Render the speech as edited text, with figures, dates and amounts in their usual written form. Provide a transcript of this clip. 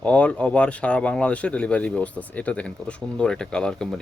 All over সারা বাংলাদেশে delivery ব্যবস্থা আছে। এটা দেখেন কত সুন্দর একটা কালার কম্বিনেশন।